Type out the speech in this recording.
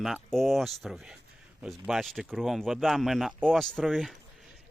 На острові. Ось бачите, кругом вода, ми на острові.